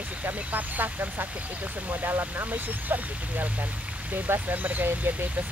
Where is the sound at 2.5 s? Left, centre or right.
Right.